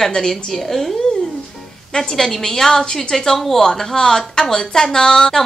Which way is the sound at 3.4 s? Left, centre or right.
Centre.